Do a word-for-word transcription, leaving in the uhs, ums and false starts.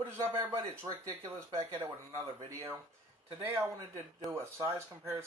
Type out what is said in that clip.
What is up, everybody? It's Rickdiculous back at it with another video. Today I wanted to do a size comparison.